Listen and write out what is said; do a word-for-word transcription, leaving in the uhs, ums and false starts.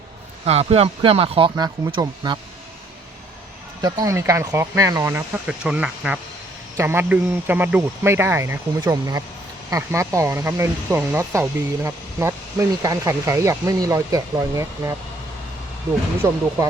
อ่าเพื่อเพื่อมาเคาะนะคุณผู้ชมนะครับ จะต้องมีการเคาะแน่นอนนะครับ ถ้าเกิดชนหนักนะครับ จะมาดึงจะมาดูดไม่ได้นะคุณผู้ชมนะครับอ่ะมาต่อนะครับในส่วนของน็อตเสาบีนะครับน็อตไม่มีการขันไขหยับไม่มีรอยแกะรอยแงะนะครับ ดูคุณผู้ชมดูความ